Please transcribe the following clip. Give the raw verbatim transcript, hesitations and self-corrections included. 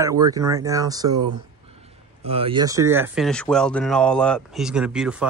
Got it working right now. So uh, yesterday I finished welding it all up. He's gonna beautify.